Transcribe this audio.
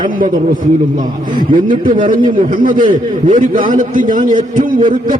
മുഹമ്മദ് റസൂലുള്ളാഹ്. എന്നിട്ട് പറഞ്ഞു, മുഹമ്മദ്, ഒരു കാലത്ത് ഞാൻ ഏറ്റവും വെറുക്കപ്പെട്ട